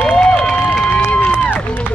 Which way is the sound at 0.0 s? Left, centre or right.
Centre.